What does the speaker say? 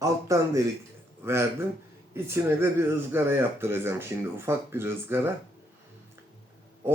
Alttan delik verdim. İçine de bir ızgara yaptıracağım şimdi. Ufak bir ızgara.